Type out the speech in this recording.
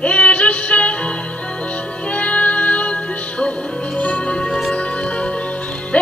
Et je cherche quelque chose.